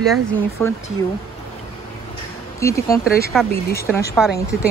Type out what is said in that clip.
Colherzinha infantil. Kit com 3 cabides transparentes. Tem